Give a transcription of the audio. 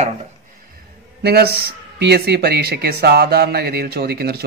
നിങ്ങൾ PSC പരീക്ഷയ്ക്ക് സാധാരണഗതിയിൽ ചോദിക്കുന്നൊരു